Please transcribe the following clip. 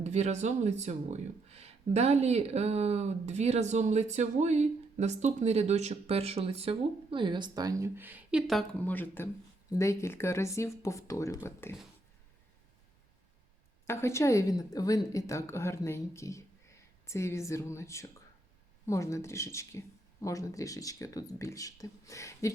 Дві разом лицьовою. Далі дві разом лицьової, наступний рядочок першу лицьову, ну і останню. І так можете декілька разів повторювати. А хоча він і так гарненький, цей візеруночок. Можна трішечки тут збільшити.